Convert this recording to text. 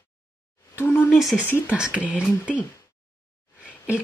Tú no necesitas creer en ti. El